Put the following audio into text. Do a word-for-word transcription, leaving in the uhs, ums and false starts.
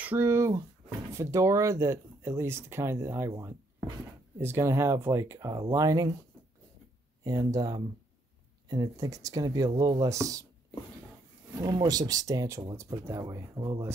True fedora, that at least the kind that I want, is gonna have like a lining, and um, and I think it's gonna be a little less, a little more substantial. Let's put it that way, a little less.